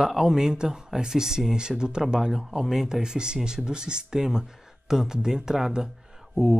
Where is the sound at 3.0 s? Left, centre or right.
Centre.